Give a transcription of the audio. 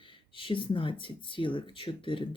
16,4.